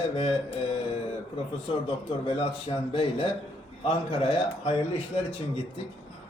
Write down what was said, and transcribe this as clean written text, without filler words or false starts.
Ve Profesör Doktor Velat Şen Bey ile Ankara'ya hayırlı işler için gittik.